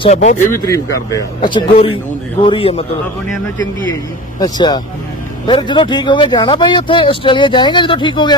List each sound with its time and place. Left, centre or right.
0.0 s a man's voice: left
0.5 s a man's voice: centre
3.9 s speech: centre